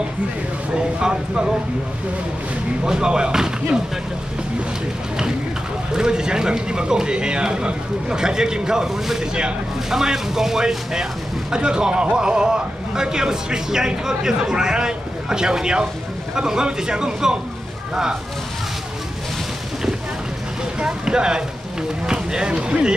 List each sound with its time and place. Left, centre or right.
0.7 s speech: right
2.8 s speech: centre
5.9 s speech: centre
20.8 s speech: centre